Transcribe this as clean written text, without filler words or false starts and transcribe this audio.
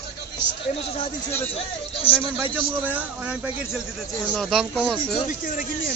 এই মাসে 350 বেচো, কিন্তু আমি বাইচা মুখো ভাইয়া, আমি প্যাকেট সেল দিতেছি। না, দাম কম আছে। 320 টাকা করে কিনি।